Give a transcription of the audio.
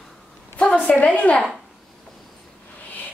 Foi você, Belinha?